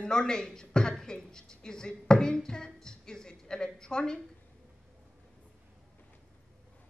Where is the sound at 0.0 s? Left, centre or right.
Centre.